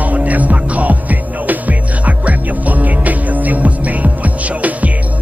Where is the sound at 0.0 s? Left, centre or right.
Right.